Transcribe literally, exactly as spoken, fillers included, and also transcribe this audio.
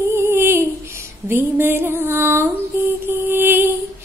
വിമലാംബികേ.